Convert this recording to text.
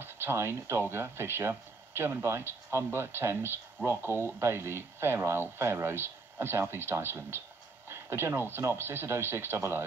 Tyne, Dogger, Fisher, German Bight, Humber, Thames, Rockall, Bailey, Fair Isle, Faroes and Southeast Iceland. The general synopsis at 0600.